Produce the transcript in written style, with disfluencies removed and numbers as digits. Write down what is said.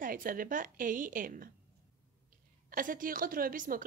დაიწერება AM. ასეთი იყო დროების მოკლე.